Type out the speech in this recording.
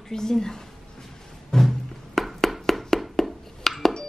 Cuisine.